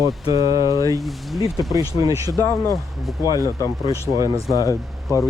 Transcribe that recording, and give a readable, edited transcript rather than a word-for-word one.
От ліфти прийшли нещодавно, буквально там пройшло, я не знаю, пару.